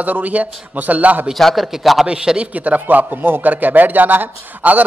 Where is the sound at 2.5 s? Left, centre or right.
Right.